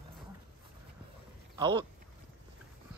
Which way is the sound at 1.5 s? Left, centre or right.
Centre.